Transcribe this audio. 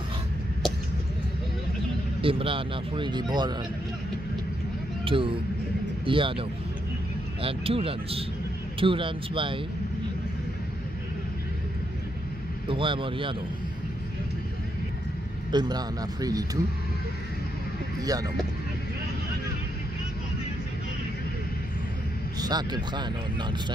Imran Afridi bowler to Yadav, and 2 runs. 2 runs by Vaibhav Yadav. Imran Afridi to Yadav. Saqib Khan on non-strike.